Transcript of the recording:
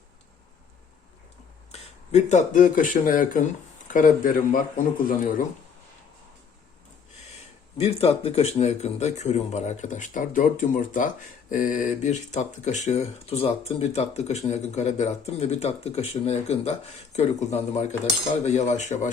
Bir tatlı kaşığına yakın karabiberim var. Onu kullanıyorum. Bir tatlı kaşığına yakın da körüm var arkadaşlar. 4 yumurta, bir tatlı kaşığı tuz attım, bir tatlı kaşığına yakın karabiber attım ve bir tatlı kaşığına yakın da köri kullandım arkadaşlar. Ve yavaş yavaş.